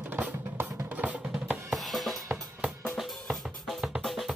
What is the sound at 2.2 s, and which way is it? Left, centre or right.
Drum kit, centre.